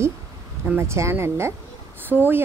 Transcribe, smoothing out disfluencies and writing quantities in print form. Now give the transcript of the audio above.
நம்ம சேனலில் சோயா.